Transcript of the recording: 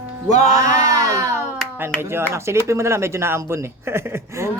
Wow! Ayan, medyo ano, silipin mo na lang, medyo naambon eh. Oh,